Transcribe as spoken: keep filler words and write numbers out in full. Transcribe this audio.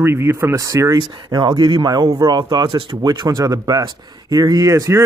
Reviewed from the series, and I'll give you my overall thoughts as to which ones are the best. Here he is. Here.